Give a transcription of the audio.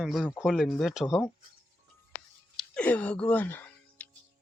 બધું ખોલીને બેઠો હોઉં. એ ભગવાન.